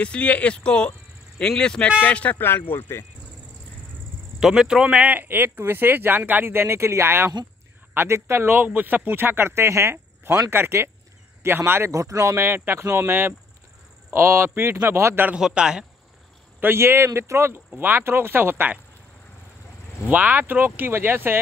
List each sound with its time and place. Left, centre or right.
0.0 s speech: left
2.4 s speech: left
4.4 s speech: centre
5.0 s speech: right
11.9 s speech: right
12.4 s speech: right
15.3 s speech: centre
16.7 s speech: right
17.7 s speech: right
20.1 s speech: right